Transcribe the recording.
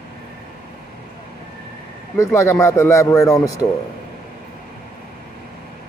Looks like I'm gonna have to elaborate on the story.